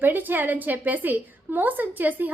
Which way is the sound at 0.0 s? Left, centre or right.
Right.